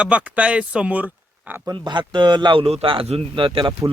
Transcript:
बघताय समोर आपण भात लावलं होतं, अजून त्याला फुलं.